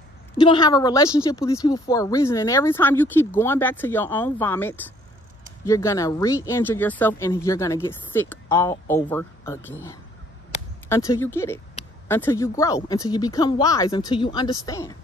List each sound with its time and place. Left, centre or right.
0.4 s a woman's voice: centre